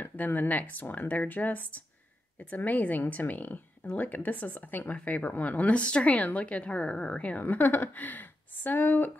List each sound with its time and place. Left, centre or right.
0.0 s speech: left
7.4 s speech: left